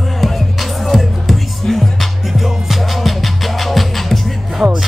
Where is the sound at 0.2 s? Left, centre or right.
Centre.